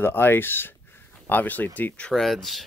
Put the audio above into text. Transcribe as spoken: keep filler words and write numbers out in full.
The ice, obviously deep treads.